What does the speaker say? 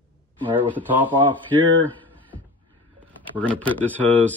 All right, with the top off here, we're gonna put this hose